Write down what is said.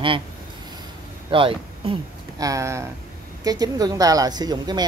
Ha. Rồi cái chính của chúng ta là sử dụng cái men.